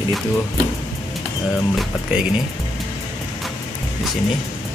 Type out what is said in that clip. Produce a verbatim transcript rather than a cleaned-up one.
Jadi itu e, melipat kayak gini di sini.